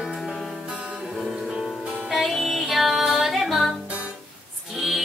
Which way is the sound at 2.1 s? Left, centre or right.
Centre.